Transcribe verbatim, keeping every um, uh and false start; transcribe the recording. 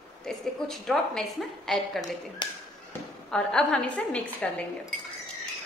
तो इसके कुछ ड्रॉप मैं इसमें ऐड कर लेती हूँ और अब हम इसे मिक्स कर लेंगे।